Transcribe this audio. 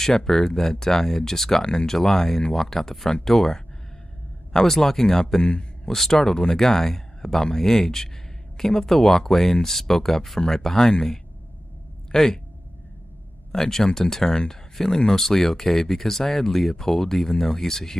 Shepherd that I had just gotten in July and walked out the front door. I was locking up and was startled when a guy, about my age, came up the walkway and spoke up from right behind me. "Hey." I jumped and turned, feeling mostly okay because I had Leopold even though he's a huge